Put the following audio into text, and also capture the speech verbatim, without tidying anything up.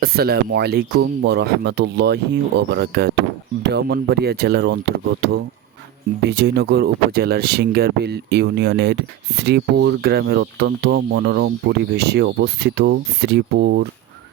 আসসালামু আলাইকুম ওরহমতুল্লাহি ওবরাকাতু। ব্রাহ্মণবাড়িয়া জেলার অন্তর্গত বিজয়নগর উপজেলার সিঙ্গারবিল ইউনিয়নের শ্রীপুর গ্রামের অত্যন্ত মনোরম পরিবেশে অবস্থিত শ্রীপুর।